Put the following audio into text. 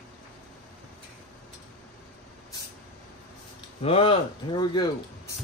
All right, here we go.